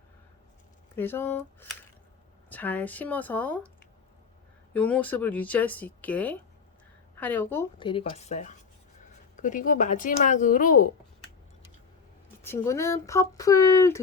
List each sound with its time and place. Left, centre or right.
0.9 s speech: centre
4.7 s speech: centre; by 10.8 s left
12.4 s speech: centre